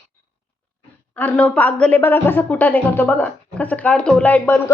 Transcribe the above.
अर्णव पागल आहे बघा, कसं कुटाने करतो बघा, कसं काढतो, लाईट बंद.